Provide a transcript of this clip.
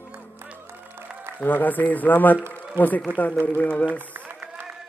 Terima kasih, selamat Musik Hutan 2015.